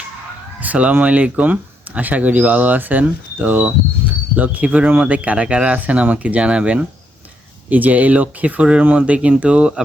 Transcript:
আসসালামু আলাইকুম, আশা করি ভালো আছেন। তো লক্ষ্মীপুরের মধ্যে কারা কারা আছেন আমাকে জানাবেন। এই যে এই লক্ষ্মীপুরের মধ্যে কিন্তু।